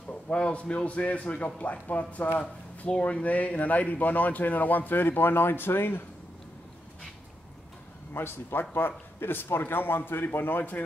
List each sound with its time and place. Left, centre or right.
0.1 s a man's voice: left
8.1 s a man's voice: left